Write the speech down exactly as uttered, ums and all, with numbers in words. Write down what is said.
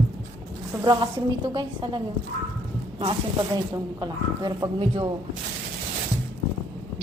Sobrang asim nito, guys. Alam niyo. Maasim pag ganitong kalaki. Pero pag medyo